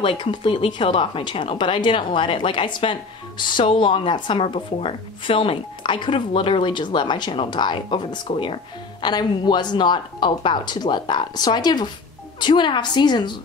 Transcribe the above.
Like completely killed off my channel, but I didn't let it. Like I spent so long that summer before filming. I could have literally just let my channel die over the school year, and I was not about to let that. So I did 2.5 seasons.